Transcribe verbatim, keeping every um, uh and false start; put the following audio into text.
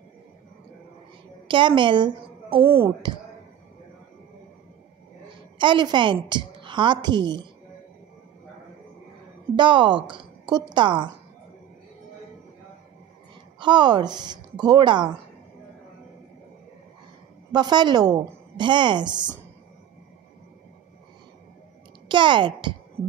Camel ऊँट, elephant हाथी, dog कुत्ता, हॉर्स घोड़ा, बफेलो भैंस, कैट।